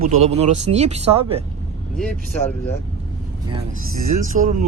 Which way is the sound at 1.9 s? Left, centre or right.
Centre.